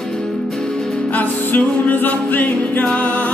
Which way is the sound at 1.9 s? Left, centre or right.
Left.